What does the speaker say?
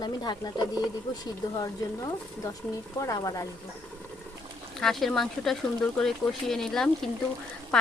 আমি ঢাকনাটা দিয়ে দিব সিদ্ধ হওয়ার জন্য। 10 মিনিট পর আবার আসবো। হাঁসের মাংসটা সুন্দর করে কষিয়ে নিলাম, কিন্তু।